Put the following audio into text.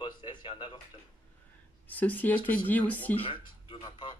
Grossesse et un avortement. Ceci a été dit aussi. Regrette de ne pas.